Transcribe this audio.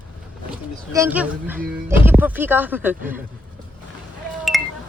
Thank you. Thank you for pick up.